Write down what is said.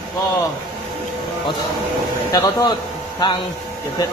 ก็ จะขอโทษทางเกียรติเพชร